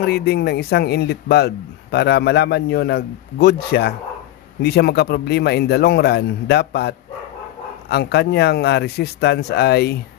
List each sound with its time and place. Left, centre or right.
0.0 s a man's voice: left